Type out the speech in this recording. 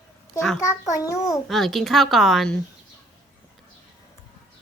กินข้าวก่อนลูก เออกินข้าวก่อน